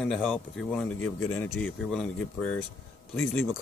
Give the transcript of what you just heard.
To help, if you're willing to give good energy, if you're willing to give prayers, please leave a